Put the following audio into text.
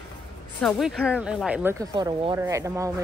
So we currently like looking for the water at the moment.